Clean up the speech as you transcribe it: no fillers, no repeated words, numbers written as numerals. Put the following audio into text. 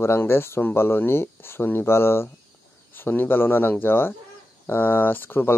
Rangde Sombaloni Sonibalona nangjawa. Sukrobar.